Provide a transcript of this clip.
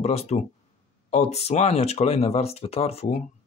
Prostu odsłaniać kolejne warstwy torfu.